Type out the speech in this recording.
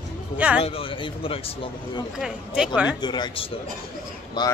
Volgens mij wel, ja, een van de rijkste landen van Europa. Oké, dik hoor. Niet de rijkste. Maar